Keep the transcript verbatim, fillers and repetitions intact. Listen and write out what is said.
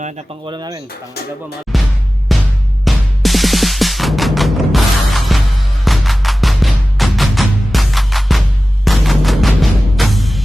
Na pang-ulam namin, pang adobo mga.